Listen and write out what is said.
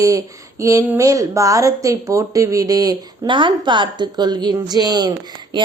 என் மேல் பாரத்தை போட்டுவிடு, நான் பார்த்து கொள்கின்றேன்.